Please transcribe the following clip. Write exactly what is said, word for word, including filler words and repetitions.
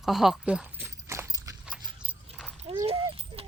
ก็หอกอยู่